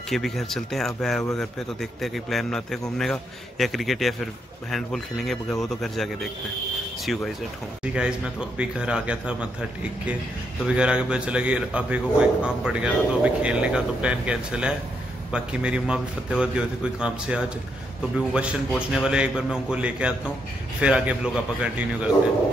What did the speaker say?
कि अभी घर चलते हैं, अब आया हुआ घर पे, तो देखते हैं कहीं प्लान बनाते हैं घूमने का, या क्रिकेट या फिर हैंडबॉल खेलेंगे, वो तो घर जाके देखते हैं। See you guys at home. Ji guys, मैं तो अभी घर आ गया था मत्था टेक के, तो अभी घर आके पता चला कि अभी को कोई काम पड़ गया था, तो अभी खेलने का तो प्लान कैंसिल है। बाकी मेरी माँ भी फतेहाबाद गए थे कोई काम से आज, तो अभी वो बस स्टैंड पहुँचने वाले हैं, एक बार मैं उनको लेके आता हूँ, फिर आगे हम लोग आप कंटिन्यू करते हैं।